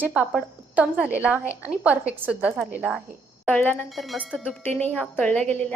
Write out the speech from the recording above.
पापड उत्तम झालेला आहे आणि परफेक्ट सुद्धा झालेला आहे. तळल्यानंतर मस्त दुपटीने ह्या तळल्या गेलेल्या.